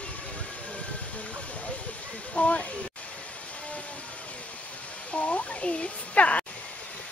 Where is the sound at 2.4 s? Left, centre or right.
Left.